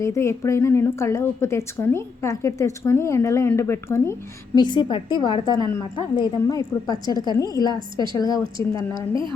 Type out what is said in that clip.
లేదు, ఎప్పుడైనా నేను కళ్ళ ఉప్పు తెచ్చుకొని ప్యాకెట్ తెచ్చుకొని ఎండలో ఎండబెట్టుకొని మిక్సీ పట్టి వాడతానమాట. లేదమ్మా ఇప్పుడు పచ్చడికని ఇలా స్పెషల్గా వచ్చిందన్నారండి.